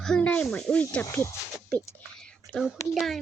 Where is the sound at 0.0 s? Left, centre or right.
Centre.